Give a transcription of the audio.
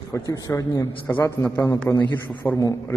Хотів сьогодні сказати, напевно, про найгіршу форму.